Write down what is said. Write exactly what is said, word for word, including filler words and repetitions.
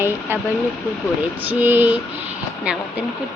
আবার নুপুর পড়েছে নামাতন।